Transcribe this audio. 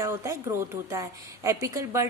होता है, ग्रोथ होता है। एपिकल बड।